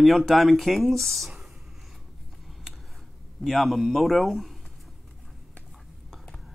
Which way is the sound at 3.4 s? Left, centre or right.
Centre.